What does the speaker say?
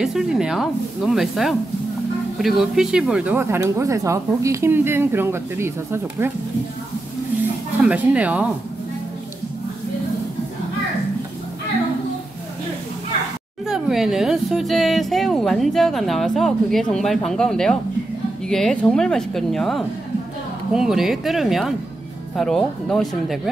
예술이네요. 너무 맛있어요. 그리고 피시 볼도 다른 곳에서 보기 힘든 그런 것들이 있어서 좋고요. 참 맛있네요. 3, 4부에는 수제 새우 완자가 나와서 그게 정말 반가운데요. 이게 정말 맛있거든요. 국물이 끓으면 바로 넣으시면 되고요.